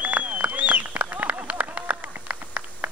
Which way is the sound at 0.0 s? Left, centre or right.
Right.